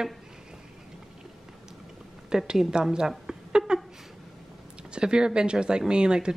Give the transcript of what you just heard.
15 thumbs up. So if you're adventurous like me and like to